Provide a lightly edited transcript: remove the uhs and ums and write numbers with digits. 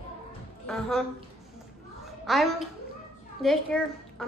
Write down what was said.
This year, I'm